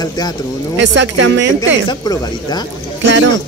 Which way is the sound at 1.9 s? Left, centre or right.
Centre.